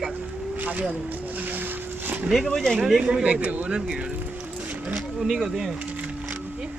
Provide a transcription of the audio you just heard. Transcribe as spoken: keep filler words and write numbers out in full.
आगे आगे लेके वो जाएंगे, लेके वो जाएंगे। उन्हीं को दें।